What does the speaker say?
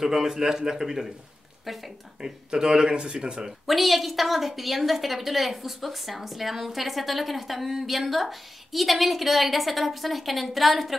.com/lascapitalinas. Perfecto. Ahí está todo lo que necesitan saber. Bueno, y aquí estamos despidiendo este capítulo de Fuzzbox Sounds. Le damos muchas gracias a todos los que nos están viendo. Y también les quiero dar gracias a todas las personas que han entrado a nuestro